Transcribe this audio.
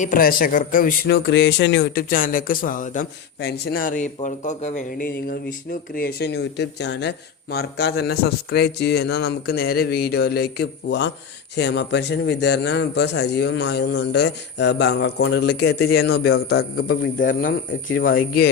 പ്രേക്ഷകർക്ക് Vishnu creation YouTube ചാനലിലേക്ക് സ്വാഗതം. പെൻഷൻ അറിയിപ്പുകൾക്കൊക്കെ വേണ്ടി നിങ്ങൾ വിഷ്ണു creation YouTube channel മറക്കാതെ തന്നെ സബ്സ്ക്രൈബ് ചെയ്യൂ. എന്നാൽ നമുക്ക് നേരെ വീഡിയോയിലേക്ക് പോവാം. ക്ഷേമ പെൻഷൻ വിതരണം ഇപ്പോൾ സജീവമാകുന്നുണ്ട്. ബാങ്ക് അക്കൗണ്ടുകളിലേക്ക് എത്തിച്ചേരുന്ന ഉപയോക്താക്കൾക്ക് ഇപ്പോൾ വിതരണം ഇച്ചിരി വൈകിയായിരുന്നു.